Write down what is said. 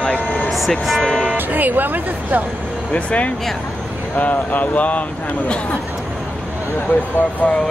Like 6:30. Hey, when was this built? This thing? Yeah. A long time ago. We're gonna play Far, Far Away.